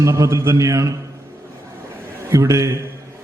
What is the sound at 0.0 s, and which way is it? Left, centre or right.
Speech, right.